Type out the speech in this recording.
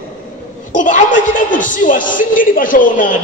Koma amachita kudziwa sindili pa choonadi.